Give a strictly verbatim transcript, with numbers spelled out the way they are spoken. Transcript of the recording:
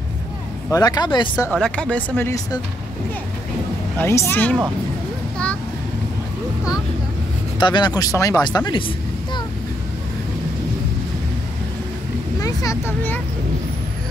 Olha a cabeça, olha a cabeça, Melissa. Aí em cima, ó. Não toca. Não toca. Tá vendo a construção lá embaixo, tá, Melissa? Tô. Mas só tô vendo.